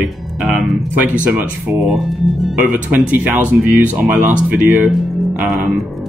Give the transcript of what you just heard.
Thank you so much for over 20,000 views on my last video.